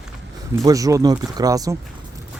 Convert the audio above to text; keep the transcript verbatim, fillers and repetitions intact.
Без жодного підкрасу.